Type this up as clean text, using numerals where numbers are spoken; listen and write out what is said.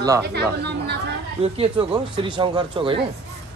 ल ल, यो के चोक हो? श्री शङ्कर चोक होइन?